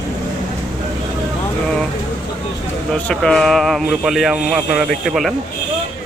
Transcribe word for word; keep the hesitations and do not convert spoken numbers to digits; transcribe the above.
তো দর্শক, আহ, আম্রপালি আম আপনারা দেখতে পেলেন।